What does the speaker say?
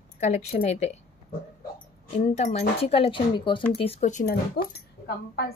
Collection అయితే. ఇంత మంచి కలెక్షన్ మీకోసం తీసుకొచ్చినందుకు కంపల్సరీ.